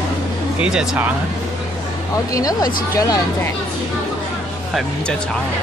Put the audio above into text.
幾隻橙啊？我見到佢切咗兩隻。係五隻橙啊！